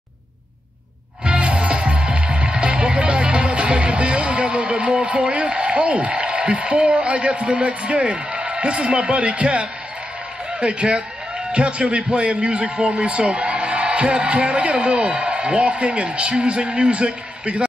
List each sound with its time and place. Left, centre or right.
1.2 s music: right
10.6 s a man's voice: right